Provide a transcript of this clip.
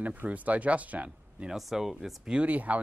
Improves digestion. You know, so it's beauty how.